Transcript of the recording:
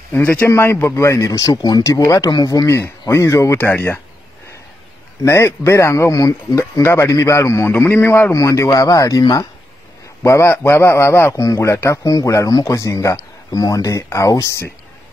Nze kyemmanyi Bobi Wine lusuku nti bw'oba tomuvumye oyinza obutalya, naye beera ng'abalimi ba lumonde. Omulimi wa lumonde bw'aba alima, bw'aba akungula, takungula lumukozi nga lumonde awusse.